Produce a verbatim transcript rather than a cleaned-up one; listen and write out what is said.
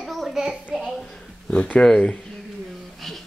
Do this way. Okay.